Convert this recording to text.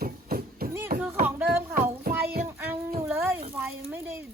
นี่คือของเดิมเขาไฟยังอังอยู่เลย ไฟไม่ได้